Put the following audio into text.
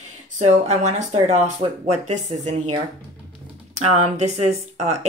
So I want to start off with what this is in here. This is